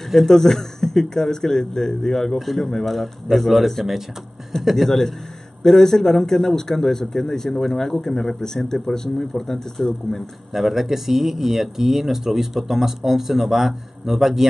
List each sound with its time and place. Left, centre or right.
0.3 s a man's voice: centre
2.3 s a man's voice: centre
4.7 s a man's voice: centre
10.5 s speech: centre